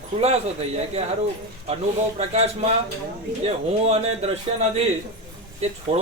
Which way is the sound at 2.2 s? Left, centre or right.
Right.